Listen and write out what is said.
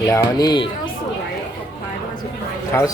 แล้วนี่ ข้าวสวยตบท้ายด้วยสุดท้าย ข้าว